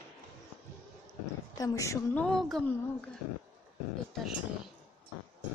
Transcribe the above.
Там еще много-много этажей.